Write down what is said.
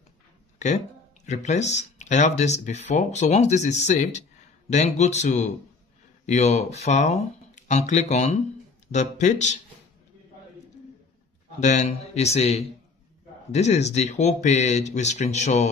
Okay, replace. I have this before. So once this is saved, then go to your file and click on the page. Then you see this is the whole page we screenshot.